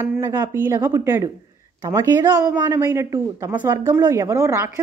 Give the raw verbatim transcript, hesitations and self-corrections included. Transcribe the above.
సన్నగా పీలగా పుట్టాడు. తమకేదో అవమానమైనట్టు తమ స్వర్గంలో ఎవరో రాక్ష.